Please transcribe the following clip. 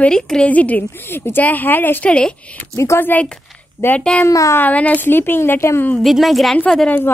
Very crazy dream which I had yesterday, because like that time when I was sleeping, that time with my grandfather I was.